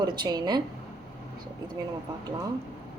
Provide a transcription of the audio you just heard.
ஒரு chain. So இதுவுமே நம்ம பார்க்கலாம்.